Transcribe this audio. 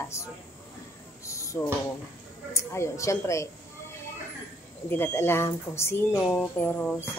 Aso. So, ayun, syempre, hindi natin alam kung sino, pero sa